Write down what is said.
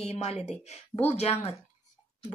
Эмали дейт. Бул жаңы.